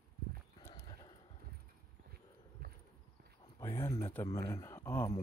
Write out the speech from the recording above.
Onpa jännä tämmönen aamun.